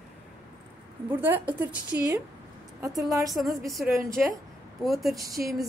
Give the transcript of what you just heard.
Burada ıtır çiçeği, hatırlarsanız bir süre önce bu ıtır çiçeğimizi